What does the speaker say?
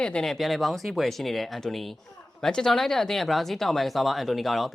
အသင်းနဲ့ပြန်လည်ပေါင်းစည်းဖွယ်ရှိနေတဲ့အန်တိုနီ။ မန်ချက်စတာယူနိုက်တက်အသင်းရဲ့ဘရာဇီးတောင်ပံကစားသမားအန်တိုနီကတော့